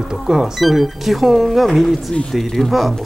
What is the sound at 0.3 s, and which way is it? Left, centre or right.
Speech, centre.